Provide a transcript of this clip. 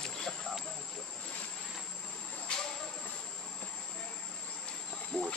4.